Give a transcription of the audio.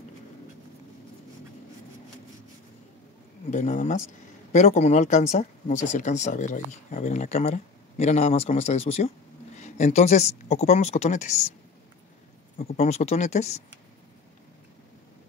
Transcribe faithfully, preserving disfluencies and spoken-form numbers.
Ve nada más. Pero como no alcanza, no sé si alcanza a ver ahí, a ver en la cámara. Mira nada más cómo está de sucio. Entonces ocupamos cotonetes. Ocupamos cotonetes.